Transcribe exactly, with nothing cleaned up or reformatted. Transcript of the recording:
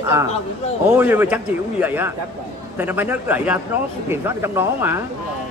À, ôi, nhưng mà chắc chị cũng như vậy á. Thì nó phải nó đẩy ra, nó cũng kiểm soát ở trong đó mà.